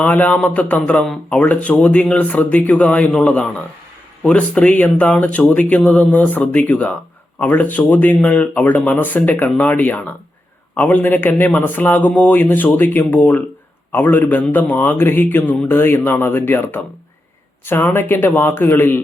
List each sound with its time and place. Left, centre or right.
0.0 s a man's voice: left